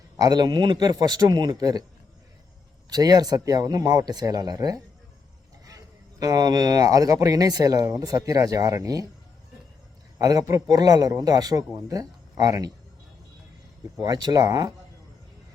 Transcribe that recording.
அதில் 3 பேர், ஃபஸ்ட்டு 3 பேர், செய்யார் சத்யா வந்து மாவட்ட செயலாளர், அதுக்கப்புறம் இணை செயலாளர் வந்து சத்யராஜ் ஆரணி, அதுக்கப்புறம் பொருளாளர் வந்து அசோக் வந்து ஆரணி. இப்போது ஆக்சுவலாக